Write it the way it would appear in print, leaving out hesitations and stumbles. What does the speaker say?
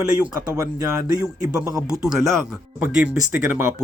Yung katawan niya na yung iba mga buto na lang. Pag-iimbestiga ng mga